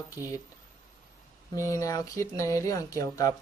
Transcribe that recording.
กรีกมีแนวคิดในเรื่องเกี่ยวกับ